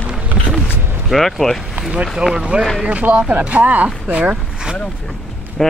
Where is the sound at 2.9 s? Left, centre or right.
Right.